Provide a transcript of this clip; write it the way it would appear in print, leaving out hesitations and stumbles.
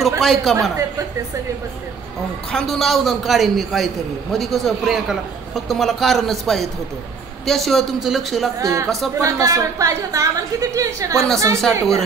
काय का म्हणा. बघते, बघते, सगळे बघते. अहो, खांदून अवधान काढेन मी काहीतरी. मध्ये कसं प्रियंकाला फक्त मला कारणच पाहिजे होतं, त्याशिवाय तुमचं लक्ष लागतं कसं 50 तुला कारण पाहिजे होतं, आम्हाला किती टेन्शन. 50 आणि 60 वर.